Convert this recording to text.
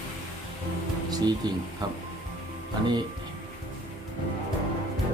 สีจริงครับ อันนี้